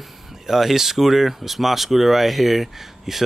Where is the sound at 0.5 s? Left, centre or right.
Centre.